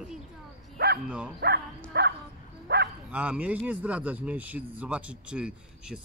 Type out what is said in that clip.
Widzowie, No. A, miałeś nie zdradzać, miałeś się zobaczyć, czy się